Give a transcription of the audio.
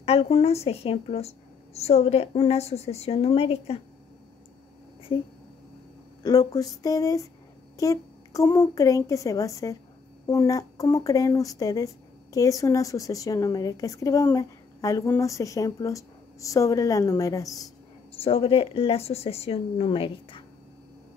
Algunos ejemplos sobre una sucesión numérica, ¿sí? Lo que ustedes, ¿cómo creen que se va a hacer cómo creen ustedes que es una sucesión numérica? Escríbanme algunos ejemplos sobre la numeración, sobre la sucesión numérica.